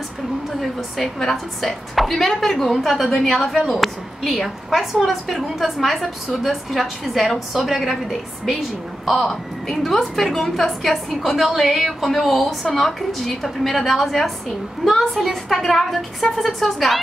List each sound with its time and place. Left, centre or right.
0.6 s a woman's voice: centre